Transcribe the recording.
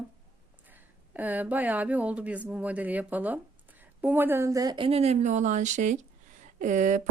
Bayağı bir oldu biz bu modeli yapalım. Bu modelde en önemli olan şey.